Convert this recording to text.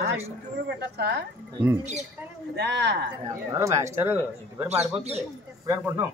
Master ఇంటి పేరు మారిపోతుంది ఇప్పుడు అనుకుంటున్నాం.